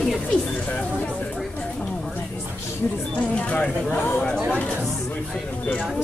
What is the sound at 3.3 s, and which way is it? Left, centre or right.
Speech, left.